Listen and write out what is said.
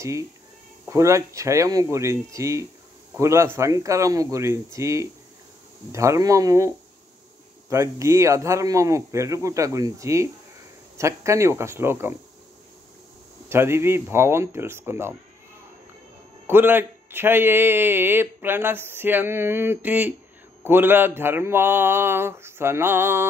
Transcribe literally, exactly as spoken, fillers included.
కులక్షయము గురించి, కుల సంకరము గురించి, ధర్మము తగ్గి అధర్మము పెరుగుట గురించి చక్కని ఒక శ్లోకం చదివి భావం తెలుసుకుందాం. కులక్షయే ప్రణశ్యంతి కులధర్మా సనా.